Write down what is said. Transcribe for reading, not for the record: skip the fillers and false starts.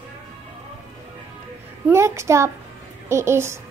Next up, it is